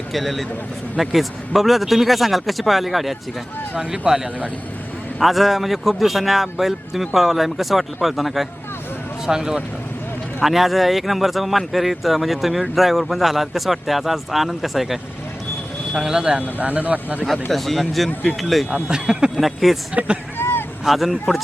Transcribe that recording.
केलेलं आहे बकासूर. नक्कीच. बबलू दादा, तुम्ही काय सांगाल, कशी पळाली गाडी आजची काय? चांगली पाहिली आज गाडी. आज म्हणजे खूप दिवसांनी बैल तुम्ही पळवलाय, मग कसं वाटलं पळताना काय? चांगलं वाटलं. आणि आज एक नंबरचा मानकरी म्हणजे तुम्ही ड्रायव्हर पण झाला, कसं वाटतंय आज? आज आनंद कसा आहे काय? चांगलाच आहे आनंद, आनंद वाटणार. आत्ताशी इंजन पिटलंय. आता. नक्कीच. अजून पुढच्या.